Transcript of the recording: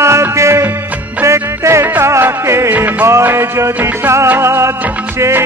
কাউকে দেখতে তাকে হয় যদি সাধ। সে।